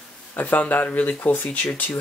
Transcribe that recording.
I found that a really cool feature to